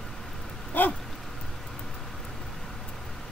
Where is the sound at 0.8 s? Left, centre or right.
Left.